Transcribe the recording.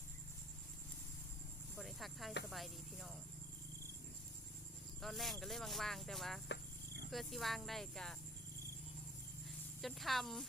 บ่ได้ทักทายสบายดีพี่น้อง ตอนแรกก็เลยว่างๆ แต่ว่า เพื่อสิว่างได้กะ จนค่ำ